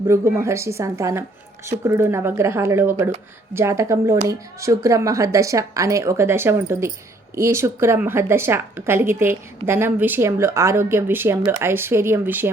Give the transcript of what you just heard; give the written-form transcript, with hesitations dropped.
భృగు మహర్షి సంతానం. శుక్రుడు నవగ్రహాలలో ఒకడు. జాతకంలోని శుక్ర మహదశ అనే ఒక దశ ఉంటుంది. ఈ శుక్ర మహదశ కలిగితే ధనం విషయంలో, ఆరోగ్యం విషయంలో, ఐశ్వర్యం విషయంలో.